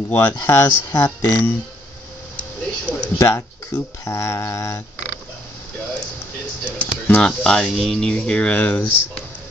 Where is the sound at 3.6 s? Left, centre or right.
Left.